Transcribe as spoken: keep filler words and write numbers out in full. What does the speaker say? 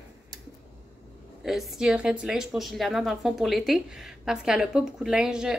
Euh, s'il y aurait du linge pour Juliana, dans le fond, pour l'été, parce qu'elle a pas beaucoup de linge.